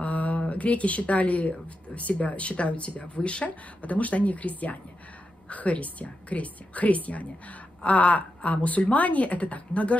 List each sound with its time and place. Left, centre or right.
0.0 s a sound: left
0.5 s speech: left
3.4 s a woman's voice: left